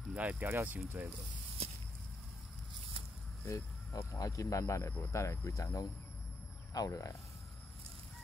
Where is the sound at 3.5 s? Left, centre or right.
Left.